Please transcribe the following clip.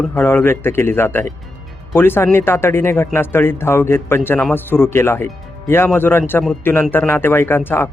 हळहळ व्यक्त केली जात आहे. पोलिसांनी तातडीने घटनास्थळी धाव घेत पंचनामा सुरू केला आहे. या मजुरांच्या मृत्यूनंतर नातेवाईकांचा.